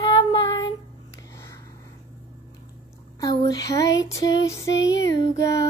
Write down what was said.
Have mine. I would hate to see you go.